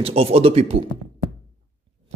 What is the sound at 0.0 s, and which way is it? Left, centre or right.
Speech, right.